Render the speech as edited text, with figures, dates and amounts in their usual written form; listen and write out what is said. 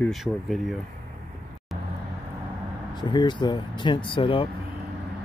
Shoot a short video. So here's the tent set up.